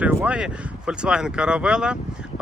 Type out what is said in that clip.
Уваги Volkswagen Caravella.